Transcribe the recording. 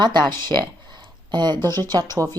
Się do życia człowieka.